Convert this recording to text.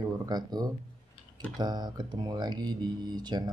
Wabarakatuh. Kita ketemu lagi di channel.